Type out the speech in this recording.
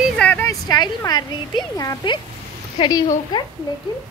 ज़्यादा स्टाइल मार रही थी यहाँ पे खड़ी होकर, लेकिन।